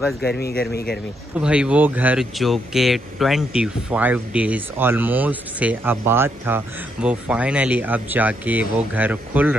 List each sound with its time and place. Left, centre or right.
0.2 s a man's voice: left
1.4 s speech: centre